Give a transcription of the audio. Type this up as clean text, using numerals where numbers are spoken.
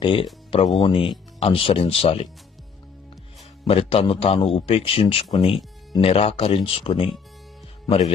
ప్రభువుని అనుసరించాలి. మరి తన్ను తాను ఉపేక్షించుకుని, నిరాకరించుకుని మరి.